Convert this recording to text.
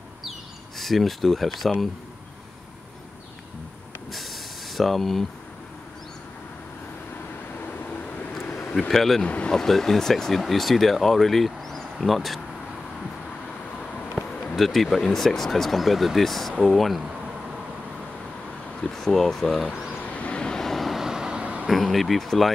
Seems to have some repellent of the insects. You see, they are all really not dirty by insects as compared to this old one. It's full of maybe fly.